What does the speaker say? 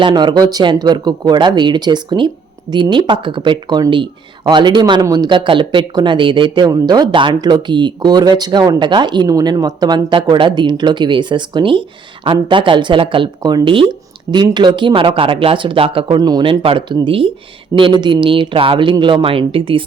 ఇలా నొరగొచ్చేంత వరకు కూడా వేడి చేసుకుని దీన్ని పక్కకు పెట్టుకోండి. ఆల్రెడీ మనం ముందుగా కలిపి పెట్టుకున్నది ఏదైతే ఉందో దాంట్లోకి గోరువెచ్చగా ఉండగా ఈ నూనెను మొత్తం అంతా కూడా దీంట్లోకి వేసేసుకుని అంతా కలిసేలా కలుపుకోండి. దీంట్లోకి మరొక అర గ్లాసుడు దాకా కూడా నూనెను పడుతుంది. నేను దీన్ని ట్రావెలింగ్లో మా ఇంటికి